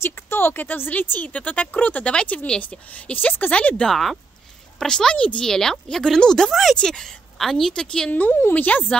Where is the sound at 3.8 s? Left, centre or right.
Centre.